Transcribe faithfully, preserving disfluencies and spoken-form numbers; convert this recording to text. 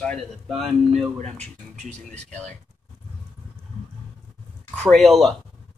Side of the I know what I'm choosing. I'm choosing this color. Crayola.